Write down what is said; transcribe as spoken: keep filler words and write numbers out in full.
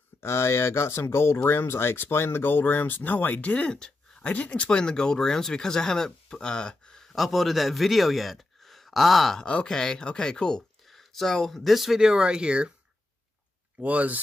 I uh, got some gold rims. I explained the gold rims. No, I didn't. I didn't explain the gold rims because I haven't uh, uploaded that video yet. Ah, okay. Okay, cool. So this video right here was